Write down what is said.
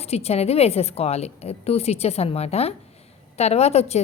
Stitch అనేది వేసేసుకోవాలి. 2 stitches అనమాట. తర్వాత వచ్చేసి.